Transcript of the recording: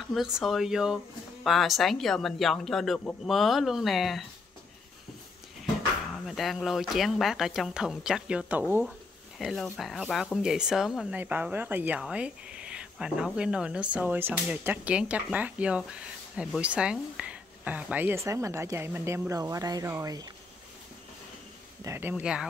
Nước sôi vô và sáng giờ mình dọn cho được một mớ luôn nè. Đó, mình đang lôi chén bát ở trong thùng chắc vô tủ. Hello Bảo, Bảo cũng dậy sớm hôm nay, Bảo rất là giỏi. Và nấu cái nồi nước sôi xong rồi chắc chén chắc bát vô. Thì buổi sáng 7 giờ sáng mình đã dậy, mình đem đồ qua đây rồi. Để đem gạo.